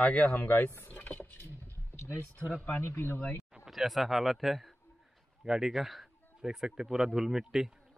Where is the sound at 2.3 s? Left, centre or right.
Left.